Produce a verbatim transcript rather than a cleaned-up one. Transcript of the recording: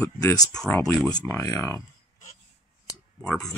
Put this probably with my uh, waterproof.